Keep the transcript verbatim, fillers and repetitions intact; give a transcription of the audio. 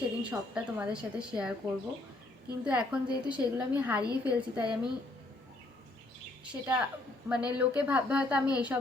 সেদিন সবটা তোমাদের সাথে শেয়ার করব। কিন্তু এখন যেহেতু সেগুলো আমি হারিয়ে ফেলছি, তাই আমি সেটা মানে লোকে ভাববে হয়তো আমি এইসব।